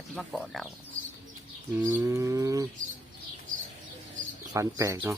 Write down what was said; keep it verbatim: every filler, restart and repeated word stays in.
มากอดเอา อืม ฝันแปลกเนาะ